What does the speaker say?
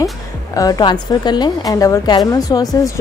Transfer कर लें। And our caramel sauces.